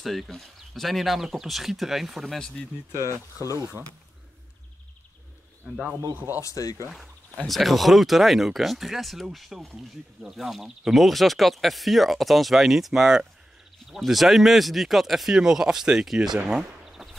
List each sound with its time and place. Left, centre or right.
0.0 s speech: centre
3.5 s speech: right
6.1 s speech: right
6.4 s speech: left
7.4 s speech: centre